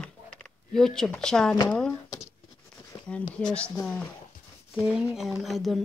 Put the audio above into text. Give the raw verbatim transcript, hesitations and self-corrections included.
YouTube channel. And here's the thing, and I don't.